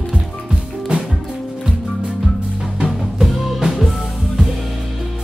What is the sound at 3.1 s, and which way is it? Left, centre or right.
Music, centre.